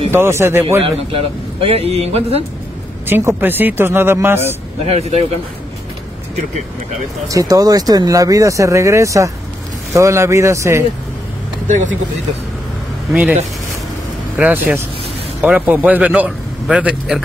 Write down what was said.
Todo se devuelve. No, claro. Oiga, ¿y en cuánto están? 5 pesitos nada más. A ver, déjame ver si traigo cambio. Creo que me cabe todo. Sí, todo esto en la vida se regresa. Todo en la vida se... Aquí traigo 5 pesitos. Mire, gracias. Ahora pues puedes ver, no, verde, el